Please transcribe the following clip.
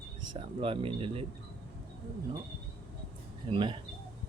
300 มิลลิลิตรเนาะ เห็นไหม